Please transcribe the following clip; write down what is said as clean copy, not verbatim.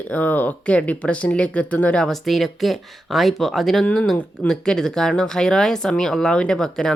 ഒക്കെ ഡിപ്രഷനിലേക്ക് എത്തുന്ന ഒരു അവസ്ഥയിലൊക്കെ ആയിപ്പോ അതിനൊന്നും നിൽക്കരുത്. കാരണം ഹൈറായ സമയം അള്ളാഹുവിൻ്റെ പക്കലാണ്.